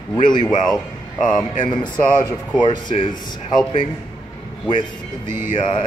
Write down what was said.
Really well. And the massage, of course, is helping with the